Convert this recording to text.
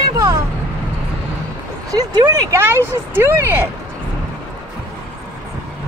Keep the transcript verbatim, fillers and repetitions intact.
Grandpa. She's doing it, guys. She's doing it.